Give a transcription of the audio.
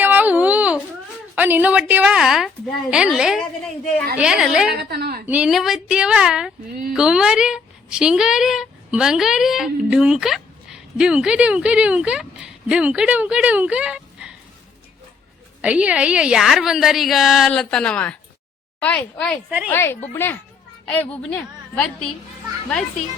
ಅವು ಅವ್ ನಿನ್ನ ಬಟ್ಟಿವ ಏನ್ಲೆ? ಏನಲ್ಲೇ ನೀನು ಬತ್ತಿಯವ? ಕುಮಾರಿ, ಶಿಂಗಾರಿ, ಬಂಗಾರಿ, ಡುಮ್ಕ ಡುಮ್ಕ ಡುಮ್ಕ ಡುಮ್ಕ ಡುಮ್ಕ ಡುಮ್ಕ ಡುಮ್ಕ. ಅಯ್ಯ ಅಯ್ಯ, ಯಾರು ಬಂದಾರೀಗ ಅಲ್ಲತ್ತನವ. ಓಯ್ ಓಯ್ ಓಯ್ ಬುಬ್ಣ್ಯ, ಅಯ್ಯ ಬುಬ್ಣ್ಯ, ಬರ್ತಿ ಬರ್ತಿ.